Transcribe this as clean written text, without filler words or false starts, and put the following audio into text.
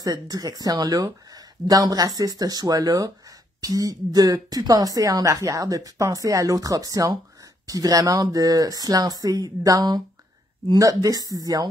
Cette direction-là, d'embrasser ce choix-là, puis de plus penser en arrière, de plus penser à l'autre option, puis vraiment de se lancer dans notre décision.